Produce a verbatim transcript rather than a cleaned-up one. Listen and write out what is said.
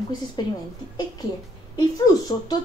In questi esperimenti è che il flusso totale